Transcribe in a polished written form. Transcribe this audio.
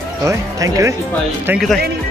है। Thank you है, thank you Dai.